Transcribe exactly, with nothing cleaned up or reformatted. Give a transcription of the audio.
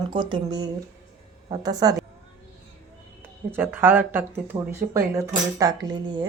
कोथिंबीर. आता साधी ह्याच्यात हळद टाकते थोडीशी, पहिलं थोडी टाकलेली आहे.